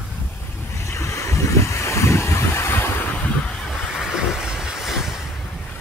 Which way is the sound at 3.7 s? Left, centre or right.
Centre.